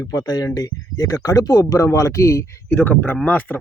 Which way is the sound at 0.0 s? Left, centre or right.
Left.